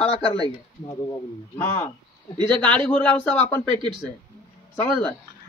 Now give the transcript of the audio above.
खड़ा कर लई है। हाँ, ये जे गाड़ी घुरला सब अपन पैकेट से, समझ।